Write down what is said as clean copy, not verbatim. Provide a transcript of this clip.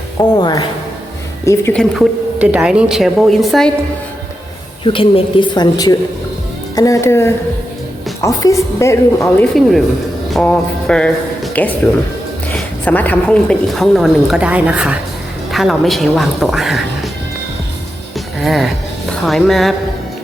Or if you can put the dining table inside, you can make this one to another office, bedroom or living room or for guest room. สามารถทำห้องนี้เป็นอีกห้องนอนหนึ่งก็ได้นะคะ ถ้าเราไม่ใช้วางโต๊ะอาหาร ถอยมา